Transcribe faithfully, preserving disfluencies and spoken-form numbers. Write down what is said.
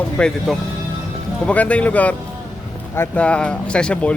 Pwede to. Kung maganda yung lugar at ah, accessible.